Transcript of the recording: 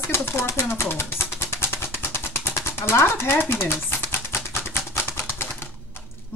Let's get the Four of Pentacles. A lot of happiness.